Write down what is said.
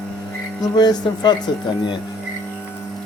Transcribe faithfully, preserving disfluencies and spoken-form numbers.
No bo ja jestem facet, a nie.